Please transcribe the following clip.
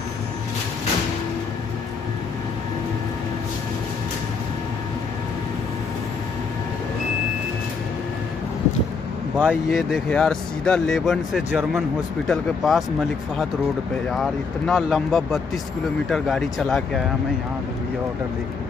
भाई ये देख यार, सीधा लेबन से जर्मन हॉस्पिटल के पास मलिक फहद रोड पे यार, इतना लंबा 32 किलोमीटर गाड़ी चला के आया मैं यहाँ पे ये ऑर्डर लेके।